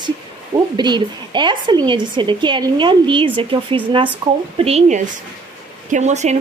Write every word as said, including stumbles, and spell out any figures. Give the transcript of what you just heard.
O brilho. Essa linha de seda aqui é a linha lisa que eu fiz nas comprinhas, que eu mostrei no